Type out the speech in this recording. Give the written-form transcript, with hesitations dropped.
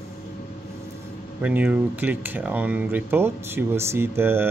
When you click on report, you will see the